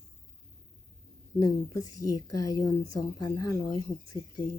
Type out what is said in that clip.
1 พฤศจิกายน 2564